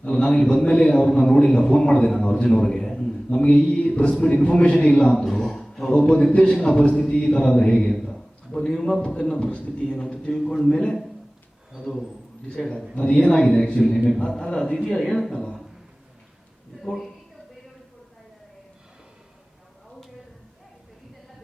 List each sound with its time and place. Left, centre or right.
0.2 s a man's voice: centre
5.1 s speech: centre
5.9 s a man's voice: centre
10.7 s a man's voice: centre
11.8 s a man's voice: centre; by 13.3 s left
13.3 s a man's voice: centre